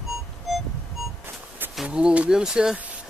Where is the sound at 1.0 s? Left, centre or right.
Centre.